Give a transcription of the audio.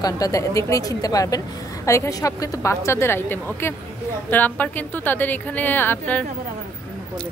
দোকানটা দেখলেই চিনতে পারবেন। আর এখানে সব কিন্তু বাচ্চাদের আইটেম। ওকে, রামপার কিন্তু তাদের এখানে আপনার।